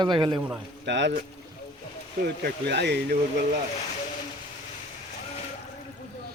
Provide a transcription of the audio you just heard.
খেলে মনে হয়। তার তো এটা কি আই।